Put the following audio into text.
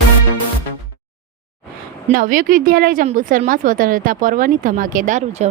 નવયુગ વિદ્યાલય જંબુસરમાં સ્વતંત્રતા પર્વની ધમાકેદાર ઉજવણી.